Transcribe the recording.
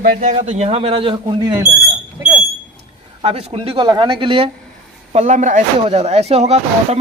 बैठ जाएगा तो यहाँ मेरा जो है कुंडी नहीं लगेगा, ठीक है। अब इस कुंडी को लगाने के लिए पल्ला मेरा ऐसे हो जाता है, ऐसे होगा तो।